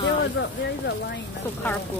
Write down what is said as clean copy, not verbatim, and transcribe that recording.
There is a line. So colorful.